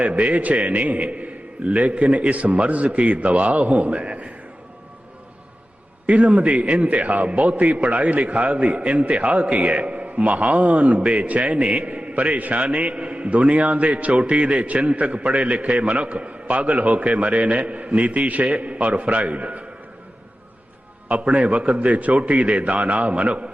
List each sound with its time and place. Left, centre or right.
0.0 s a man's voice: right
6.1 s a man's voice: right
21.1 s a man's voice: right